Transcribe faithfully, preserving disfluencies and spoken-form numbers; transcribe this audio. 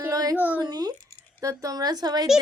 এক্ষুনি। তো তোমরা সবাই।